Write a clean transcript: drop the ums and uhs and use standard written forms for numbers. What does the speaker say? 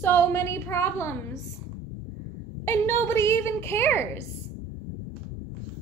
So many problems. And nobody even cares.